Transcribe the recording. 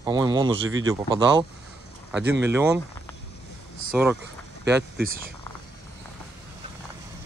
По-моему, он уже в видео попадал. 1 миллион 45 тысяч.